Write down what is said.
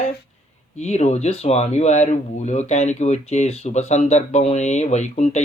ఈరోజు స్వామివారు భూలోకానికి వచ్చే శుభ సందర్భమే వైకుంఠ.